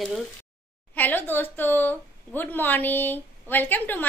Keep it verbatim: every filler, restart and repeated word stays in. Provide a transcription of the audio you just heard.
जरूर। हेलो दोस्तों, good morning, welcome to my.